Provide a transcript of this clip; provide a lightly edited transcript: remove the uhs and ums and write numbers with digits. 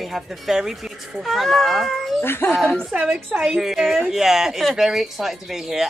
We have the very beautiful Hannah. I'm so excited. Who, yeah, is very excited to be here.